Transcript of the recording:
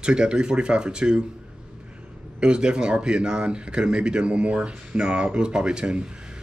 Took that 345 for 2. It was definitely RP at 9. I could have maybe done one more. No, it was probably 10.